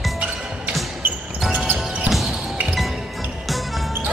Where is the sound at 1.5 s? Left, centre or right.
Right.